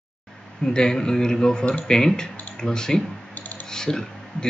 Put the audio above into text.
Then we will go for paint glossy silver.